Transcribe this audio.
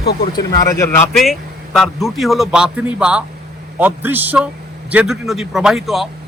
করেছেন মেরাজের রাতে, তার দুটি হলো বাতিনি বা অদৃশ্য, যে দুটি নদী প্রবাহিত।